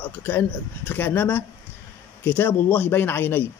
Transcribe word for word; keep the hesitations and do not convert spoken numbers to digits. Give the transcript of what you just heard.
كأن فكأنما كتاب الله بين عينيه.